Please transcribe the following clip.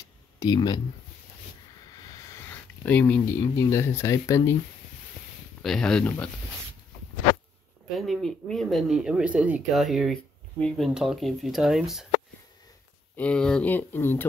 Demon. What do you mean the demon that's inside Bendy? I don't know about that. Bendy, me and Bendy, ever since he got here, we've been talking a few times. And yeah, and he told